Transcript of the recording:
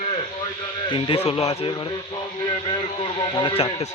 3টে 16 আছে এবারে, তাহলে 4টে।